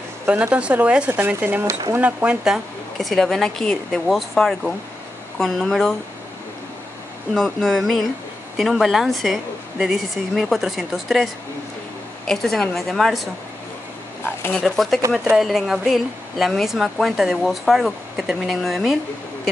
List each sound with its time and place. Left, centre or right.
0.3 s speech: centre
1.2 s speech: right
2.4 s a woman's voice: centre
3.1 s speech: centre
7.3 s speech: centre
12.3 s speech: centre
14.6 s speech: centre